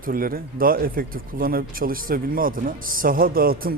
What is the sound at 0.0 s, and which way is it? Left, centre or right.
A man's voice, right.